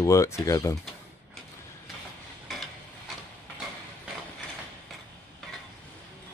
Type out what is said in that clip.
Work together.